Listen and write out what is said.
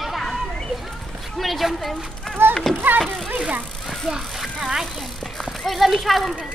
I'm gonna jump in. Well, you can't do it, Yeah, I like it. Wait, let me try one first.